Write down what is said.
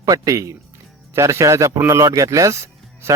पट्टी. चार शेळ्याचा पूर्ण लॉट घेतल्यास.